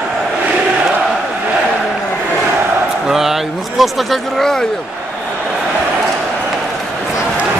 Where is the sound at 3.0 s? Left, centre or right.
Centre.